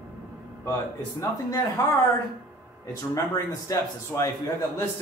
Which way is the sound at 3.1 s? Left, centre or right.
Left.